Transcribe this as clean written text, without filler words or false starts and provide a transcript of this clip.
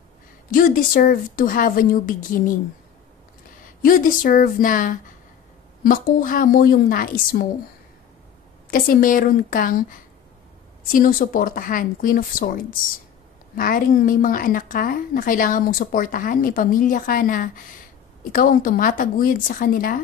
You deserve to have a new beginning. You deserve na makuha mo yung nais mo. Kasi meron kang sinusuportahan, Queen of Swords. Maaring may mga anak ka na kailangan mong suportahan, may pamilya ka na ikaw ang tumataguyod sa kanila.